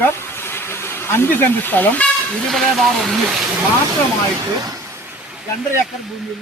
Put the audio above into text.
5 saint സ്ഥലം 20/1 മാത്രമായിട്ട് 2.5 acre ഭൂമിയിൽ.